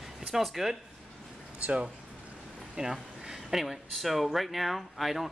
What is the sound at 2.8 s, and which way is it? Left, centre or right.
Speech, right.